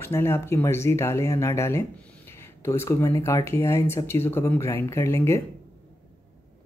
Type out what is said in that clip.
Optional है, आपकी मर्ज़ी, डालें या ना डालें। तो इसको भी मैंने काट लिया है। इन सब चीज़ों को अब हम ग्राइंड कर लेंगे।